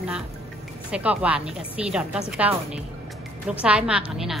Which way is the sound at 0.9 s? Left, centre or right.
Centre.